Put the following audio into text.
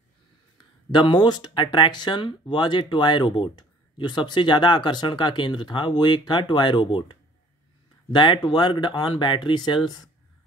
The most attraction was a toy robot. जो सबसे ज़्यादा आकर्षण का केंद्र था वो एक था toy robot that worked on battery cells.